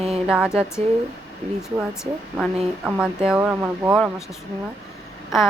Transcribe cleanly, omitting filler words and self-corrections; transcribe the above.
রাজ আছে, রিজু আছে, মানে আমার দেওর, আমার বর, আমার শাশুড়ি মা।